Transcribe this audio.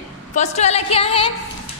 First वाला क्या है?